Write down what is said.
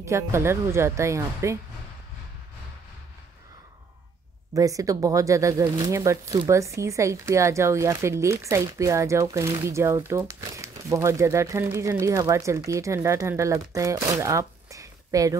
क्या कलर हो जाता है यहाँ पे। वैसे तो बहुत ज़्यादा गर्मी है, बट सुबह सी साइड पे आ जाओ या फिर लेक साइड पे आ जाओ, कहीं भी जाओ तो बहुत ज़्यादा ठंडी ठंडी हवा चलती है, ठंडा ठंडा लगता है और आप पैरों।